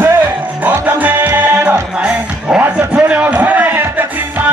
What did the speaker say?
Wacha tuone wazee.